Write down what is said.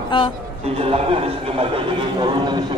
ꯁꯤꯁꯦ ꯂꯥꯡꯕꯤꯔꯤꯁꯤꯡꯒꯤ ꯃꯥꯏꯀꯩꯗꯒꯤ ꯅꯣꯜꯂꯨꯛꯅ।